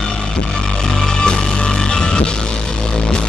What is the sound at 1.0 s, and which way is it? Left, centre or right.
Music, centre.